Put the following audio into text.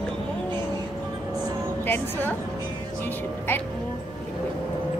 More denser, you should add more liquid.